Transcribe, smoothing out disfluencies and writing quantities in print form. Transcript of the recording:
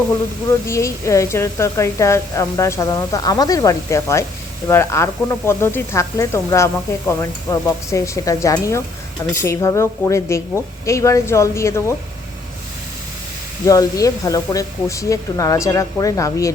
হলুদ গুঁড়ো দিয়েই এঁচোড়ের তরকারিটা আমরা সাধারণত আমাদের বাড়িতে হয়। এবার আর কোনো পদ্ধতি থাকলে তোমরা আমাকে কমেন্ট বক্সে সেটা জানিও, আমি সেইভাবেও করে দেখব। এইবারে জল দিয়ে দেবো। জল দিয়ে ভালো করে কষিয়ে একটু নাড়াচাড়া করে নামিয়ে।